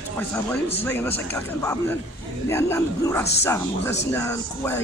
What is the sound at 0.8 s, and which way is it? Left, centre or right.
Speech, centre.